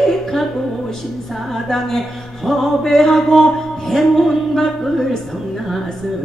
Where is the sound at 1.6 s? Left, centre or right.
Centre.